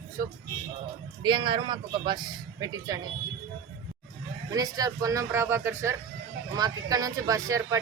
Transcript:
So DM గారు మాకు ఒక bus పెట్టించండి. Minister Ponnam Prabhakar sir మాకు ఇక్కడ నుంచి బస్ ఏర్పాటు.